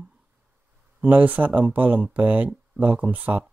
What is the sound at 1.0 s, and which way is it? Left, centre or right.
Speech, centre.